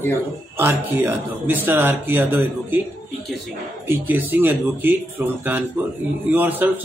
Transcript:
R.K. Yadav, Mr. R.K. Yadav advocate. P.K. Singh. P.K. Singh advocate from Kanpur. Yourself,